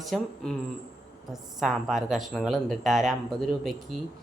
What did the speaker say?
സാമ്പാർ കഷ്ണങ്ങളുണ്ട് കേട്ടോ. 50 രൂപയ്ക്ക്.